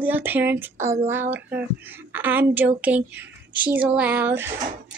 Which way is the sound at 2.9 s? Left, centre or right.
Right.